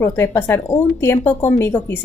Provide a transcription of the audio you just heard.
Por ustedes pasar un tiempo conmigo.